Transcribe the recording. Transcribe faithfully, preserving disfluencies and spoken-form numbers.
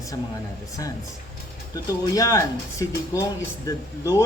Sa mga netizens. Totoo yan, si Digong is the Lord.